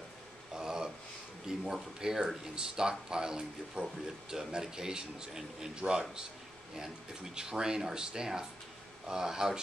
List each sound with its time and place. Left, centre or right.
0.6 s a sound: centre
1.6 s speech: centre
7.3 s speech: centre